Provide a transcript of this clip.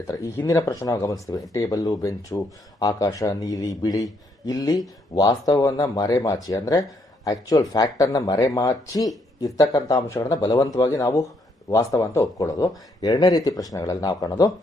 ಈ ಹಿಂದಿನ ಪ್ರಶ್ನೆ ನಾವು ಗಮನಿಸ್ತೀವಿ, ಟೇಬಲ್ಲು, ಬೆಂಚು, ಆಕಾಶ, ನೀಲಿ, ಬಿಳಿ. ಇಲ್ಲಿ ವಾಸ್ತವವನ್ನು ಮರೆಮಾಚಿ, ಅಂದರೆ ಆ್ಯಕ್ಚುಯಲ್ ಫ್ಯಾಕ್ಟನ್ನು ಮರೆಮಾಚಿ ಇರ್ತಕ್ಕಂಥ ಅಂಶಗಳನ್ನ ಬಲವಂತವಾಗಿ ನಾವು ವಾಸ್ತವ ಅಂತ ಒಪ್ಕೊಳ್ಳೋದು. ಎರಡನೇ ರೀತಿ ಪ್ರಶ್ನೆಗಳಲ್ಲಿ ನಾವು ಕಾಣೋದು.